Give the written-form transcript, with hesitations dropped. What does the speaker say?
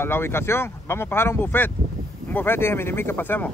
La ubicación, vamos a pasar a un buffet. Un buffet, dije Minimi que pasemos.